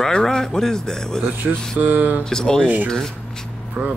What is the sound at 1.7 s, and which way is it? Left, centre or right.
Speech, right.